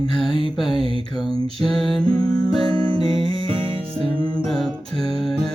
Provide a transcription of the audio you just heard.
หายไปของฉันมันดี สำหรับเธอ